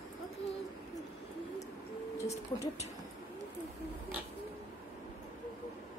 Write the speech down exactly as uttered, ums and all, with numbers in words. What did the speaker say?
Okay. Just put it.